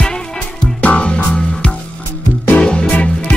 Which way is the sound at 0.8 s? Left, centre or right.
Left.